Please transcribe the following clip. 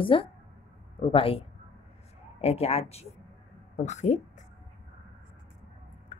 رباعية. اجي اعدي بالخيط.